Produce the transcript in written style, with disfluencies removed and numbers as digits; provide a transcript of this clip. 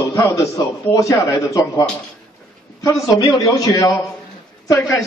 手套的手剥下来的状况，他的手没有流血哦。再看。